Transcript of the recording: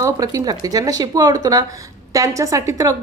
अप्रतिम लागते. ज्यांना शेपू आवडतो ना त्यांच्यासाठी तर.